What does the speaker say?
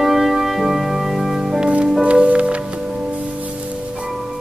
(no speech)